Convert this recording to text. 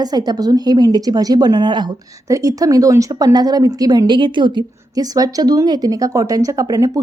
साहित्यापासून ही भेंडीची भाजी बनवणार आहोत. तर इथं मी 250 ग्राम इतकी भेंडी घेतली होती, ती स्वच्छ धुवून घेते, एका कॉटनच्या कपड्याने.